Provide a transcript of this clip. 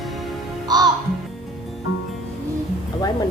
เอาไว้เหมือน